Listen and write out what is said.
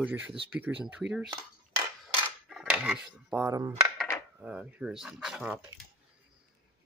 Enclosures for the speakers and tweeters. Here's for the bottom. Here is the top.